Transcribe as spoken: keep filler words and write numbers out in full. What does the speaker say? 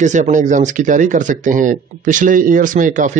से अपने एग्जाम्स की तैयारी कर सकते हैं। पिछले ईयर्स में काफ़ी।